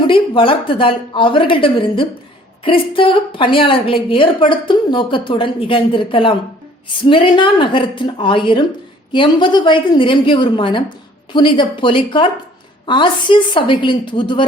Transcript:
முடி வளர்த்ததால் அவர்களிடமிருந்து கிறிஸ்தவ பணியாளர்களை வேறுபடுத்தும் நோக்கத்துடன் நிகழ்ந்திருக்கலாம். ஸ்மிர்னா நகரத்தின் ஆயரும் 80 வயது நிரம்பியவருமான புனித பொலிகார்ப் ஆசிய சபைகளின் தூதுவர்.